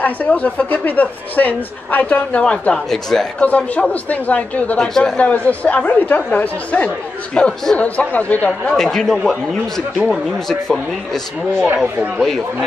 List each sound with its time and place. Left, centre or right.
0.0 s a woman's voice: centre
2.9 s speech: centre
3.3 s a woman's voice: centre
4.7 s speech: centre
8.6 s speech: centre
12.2 s speech: centre